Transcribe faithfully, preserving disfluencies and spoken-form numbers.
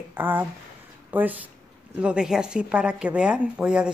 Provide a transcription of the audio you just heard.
Ah, pues lo dejé así para que vean. Voy a